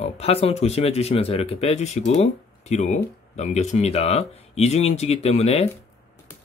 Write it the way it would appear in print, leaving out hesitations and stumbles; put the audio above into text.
파손 조심해 주시면서 이렇게 빼주시고 뒤로 넘겨줍니다. 이중힌지기 때문에.